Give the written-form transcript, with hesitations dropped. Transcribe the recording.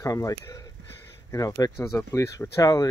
Become like, you know, victims of police brutality.